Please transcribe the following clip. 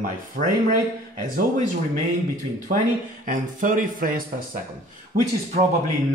My frame rate has always remained between 20 and 30 frames per second, which is probably